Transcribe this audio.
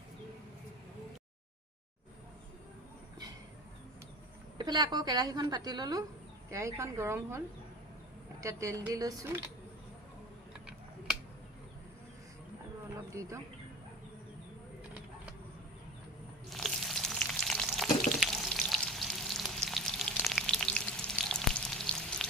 এইফালে আকৌ কেৰাহীখন পাতি ল'লোঁ। কেৰাহীখন গৰম হ'ল, এতিয়া তেল দি লৈছোঁ আৰু অলপ দি দিওঁ।